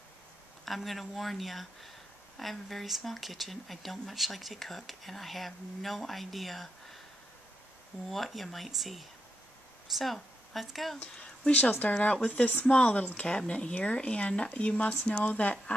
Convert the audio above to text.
I'm going to warn you, I have a very small kitchen. I don't much like to cook, and I have no idea what you might see. So, let's go. We shall start out with this small little cabinet here, and you must know that